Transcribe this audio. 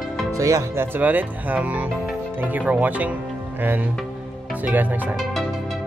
So yeah, that's about it. Thank you for watching, and see you guys next time.